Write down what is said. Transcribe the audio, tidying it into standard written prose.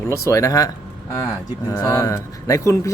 รถสวยนะฮะ หยิบหนึ่งซอง ไหนคุณ